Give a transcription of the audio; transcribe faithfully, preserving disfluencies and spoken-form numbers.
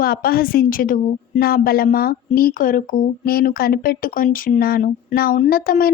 అపహసించుదువు. నా బలమా, నీ కొరకు నేను కనిపెట్టుకొనుచున్నాను. నా ఉన్నతమైన.